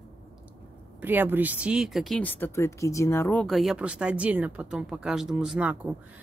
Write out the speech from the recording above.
Приобрести какие-нибудь статуэтки единорога. Я просто отдельно потом по каждому знаку.